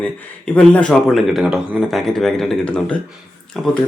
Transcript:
ഇപ്പോൾ എല്ലാ ഷോപ്പുകളിലും കിട്ടും കേട്ടോ. ഇങ്ങനെ പാക്കറ്റായിട്ട് കിട്ടുന്നുണ്ട്. അപ്പോൾ.